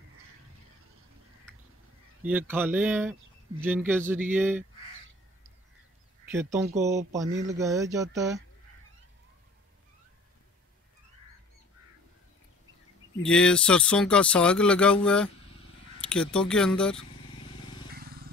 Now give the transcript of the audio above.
ये खाले हैं जिनके ज़रिए खेतों को पानी लगाया जाता है। ये सरसों का साग लगा हुआ है खेतों के अंदर।